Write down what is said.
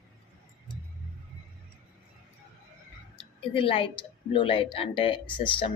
ఇది light, blue light అంటే system.